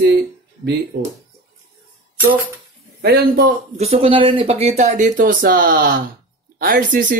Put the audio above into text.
RCBO. So, ngayon po, gusto ko na rin ipakita dito sa RCC.